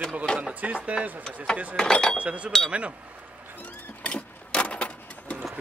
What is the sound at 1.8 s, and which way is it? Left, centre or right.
Speech, centre.